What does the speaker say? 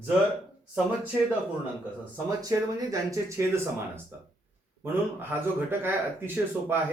जर समच्छेद अपूर्णांक असेल, समच्छेद म्हणजे ज्यांचे छेद समान असतात, म्हणून हा जो घटक आहे अतिशय सोपा आहे.